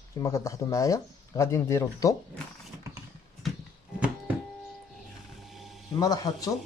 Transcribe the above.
كما كتلاحظوا معايا غادي نديروا الضوء. كما لاحظتوا.